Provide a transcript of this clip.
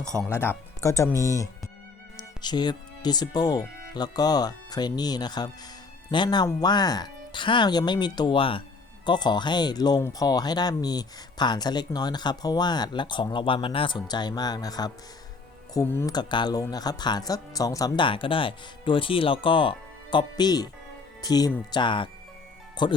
ของระดับก็จะมี Chief Disciple แล้วก็ Trainee นะครับ แนะนำว่าถ้ายังไม่มีตัวก็ขอให้ลงพอให้ได้มีผ่านสักเล็กน้อยนะครับ เพราะว่าและของรางวัลมันน่าสนใจมากนะครับ คุ้มกับการลงนะครับ ผ่านสัก 2-3 ด่านก็ได้ โดยที่เราก็ Copy ทีมจาก คน